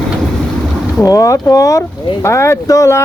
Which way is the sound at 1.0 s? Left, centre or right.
Left.